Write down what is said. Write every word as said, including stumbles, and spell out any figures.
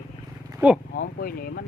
โอ้ หอมกล้วยนี่มัน